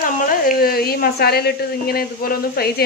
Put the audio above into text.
നമ്മൾ ഈ മസാലയിലിട്ട് ഇങ്ങനെ ഇതുപോലെ ഒന്ന് ഫ്രൈ.